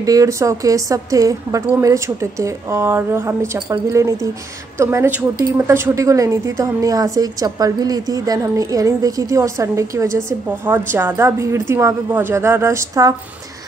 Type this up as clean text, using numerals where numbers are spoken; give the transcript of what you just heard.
150 के सब थे, बट वो मेरे छोटे थे और हमें चप्पल भी लेनी थी, तो मैंने छोटी को लेनी थी, तो हमने यहाँ से एक चप्पल भी ली थी। Then हमने इयरिंग देखी थी और संडे की वजह से बहुत ज़्यादा भीड़ थी वहाँ पे, बहुत ज़्यादा रश था।